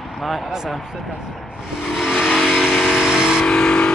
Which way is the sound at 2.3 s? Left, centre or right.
Centre.